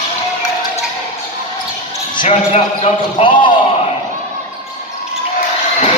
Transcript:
Shot clock down to 5.